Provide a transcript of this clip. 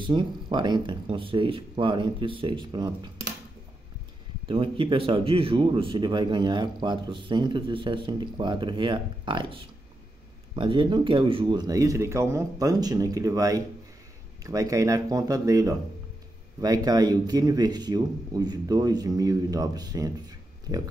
5, 40, com 6, 46. Pronto. Então aqui, pessoal, de juros, ele vai ganhar R$ 464. Mas ele não quer os juros, não é isso? Ele quer o montante, né, que vai cair na conta dele, ó. Vai cair o que ele investiu, os 2.900, que é o